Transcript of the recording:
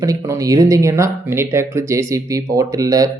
பண்ணணும்னு இருந்தீங்கன்னா mini tractor, JCB, power tiller,